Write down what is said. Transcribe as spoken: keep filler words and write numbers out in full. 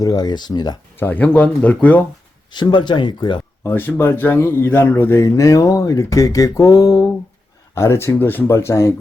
들어가겠습니다. 자, 현관 넓고요. 신발장이 있고요. 어, 신발장이 이 단으로 되어 있네요. 이렇게 있겠고 아래층도 신발장이 있고.